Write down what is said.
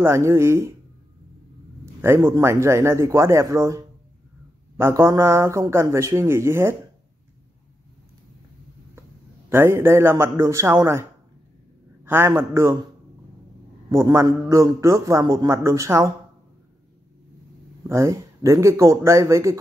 Là như ý. Đấy, một mảnh rẫy này thì quá đẹp rồi. Bà con không cần phải suy nghĩ gì hết. Đấy, đây là mặt đường sau này. Hai mặt đường, một mặt đường trước và một mặt đường sau. Đấy, đến cái cột đây với cái.